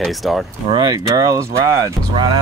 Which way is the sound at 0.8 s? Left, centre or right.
Right.